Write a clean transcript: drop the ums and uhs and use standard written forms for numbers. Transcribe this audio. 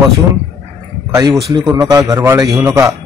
पासून काही वसुली करू नका, घरभाडे घेऊ नका.